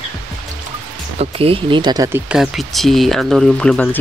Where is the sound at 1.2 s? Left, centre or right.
Right.